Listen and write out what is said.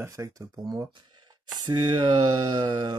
L'affect pour moi. C'est